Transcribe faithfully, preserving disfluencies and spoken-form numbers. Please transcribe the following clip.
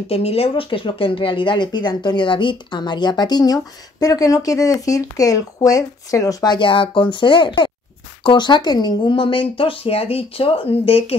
Mil euros, que es lo que en realidad le pide Antonio David a María Patiño, pero que no quiere decir que el juez se los vaya a conceder, cosa que en ningún momento se ha dicho de que.